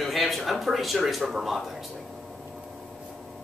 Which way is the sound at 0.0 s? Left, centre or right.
Centre.